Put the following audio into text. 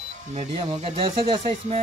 Medium हो गया। जैसे जैसे इसमें।